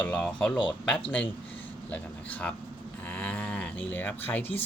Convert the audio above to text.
รอเขาโหลดแป๊บหนึ่ง แล้วกันนะครับ นี่เลยครับ ใครที่